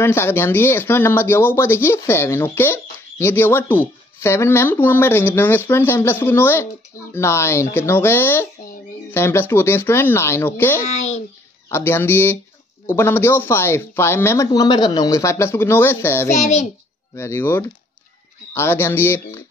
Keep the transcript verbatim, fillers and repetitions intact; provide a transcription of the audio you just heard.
Students आगे ध्यान दिए, स्टूडेंट नंबर दिया हुआ ऊपर देखिए सेवन, ओके, ये दिया हुआ टू, सेवन में हम टू नंबर करेंगे कितने होंगे student? Seven plus two कितने हो गए? नाइन। कितने हो गए? Seven plus two होते हैं student nine, okay. अब ध्यान दिए, ऊपर नंबर दिया हुआ फाइव, फाइव में हमें टू नंबर करने होंगे, five plus two कितने हो गए? Seven. Very good. आगे ध्यान दिए।